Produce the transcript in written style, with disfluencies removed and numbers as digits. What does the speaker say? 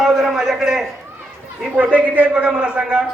जरा माझ्याकडे. ही बोटे किती आहेत बघा, मला सांगा.